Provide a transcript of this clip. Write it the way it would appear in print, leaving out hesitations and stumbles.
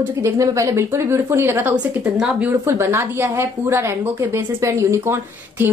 जो कि देखने में पहले बिल्कुल भी ब्यूटीफुल नहीं लग रहा था, उसे कितना ब्यूटीफुल बना दिया है पूरा रेनबो के बेसिस पे and unicorn theme.